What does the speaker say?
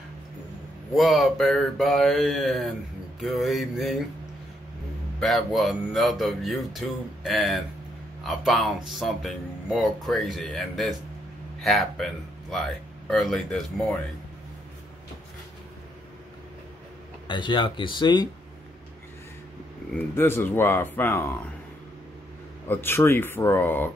What up, everybody, and good evening. Back with another YouTube, and I found something more crazy, and this happened like early this morning. As y'all can see, this is what I found. A tree frog.